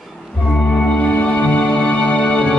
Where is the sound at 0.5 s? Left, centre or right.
Left.